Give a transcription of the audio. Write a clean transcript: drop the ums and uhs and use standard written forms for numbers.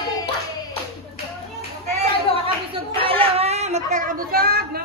Okay, magkakabusog tayo ha. Magkakabusog.